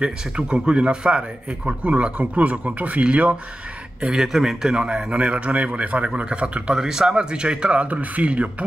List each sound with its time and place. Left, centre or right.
0.0 s a man's voice: centre
4.0 s a man's voice: centre; by 8.6 s right